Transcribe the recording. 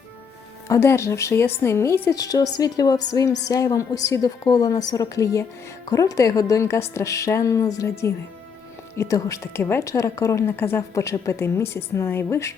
Одержавши ясний місяць, що освітлював своїм сяйвом усі довкола на 40 льє, король та його донька страшенно зраділи. І того ж таки вечора король наказав почепити місяць на найвищу